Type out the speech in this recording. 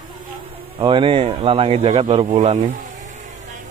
Oh, ini lanangnya jagat baru pulang nih.